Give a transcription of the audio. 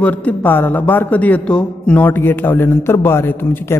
वरती बार आला. बार कधी येतो? Not gate लावल्यानंतर बार येतो. म्हणजे.